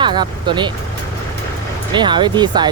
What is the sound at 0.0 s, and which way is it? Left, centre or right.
Speech, centre.